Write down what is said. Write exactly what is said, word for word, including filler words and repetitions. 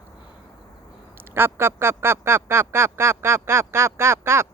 กลับกลับกลับกลับกลับกลับกลับกลับกลับกลับกลับกลับกลับ